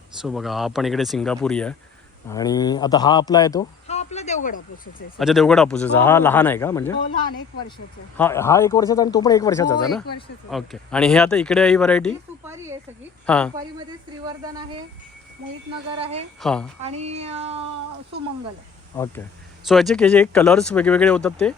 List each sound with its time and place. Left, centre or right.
0.2 s a man's voice: centre
5.2 s speech: centre
8.2 s speech: centre
13.2 s speech: centre
14.3 s speech: centre
15.9 s speech: centre
16.4 s speech: centre
17.0 s speech: centre
19.6 s speech: centre